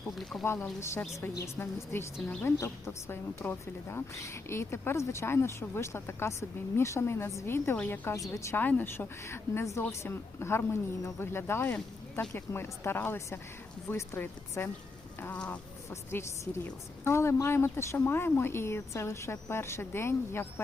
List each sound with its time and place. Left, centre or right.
0.2 s speech: centre
0.4 s a woman's voice: left
15.3 s speech: centre
15.9 s a woman's voice: left